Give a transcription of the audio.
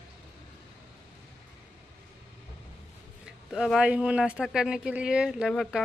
तो अब आई हूँ नाश्ता करने के लिए। लगभग काम।